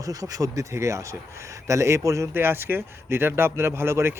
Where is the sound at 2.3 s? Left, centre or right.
Right.